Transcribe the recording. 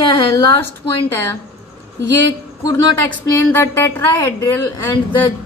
क्या है, last point है ये, could not explain the tetrahedral and the